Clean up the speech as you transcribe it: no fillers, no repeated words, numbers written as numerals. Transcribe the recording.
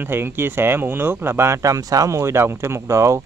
Thiện chia sẻ mũ nước là 360 đồng trên một độ.